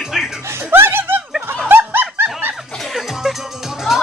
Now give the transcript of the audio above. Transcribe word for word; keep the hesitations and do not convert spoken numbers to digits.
Look at the.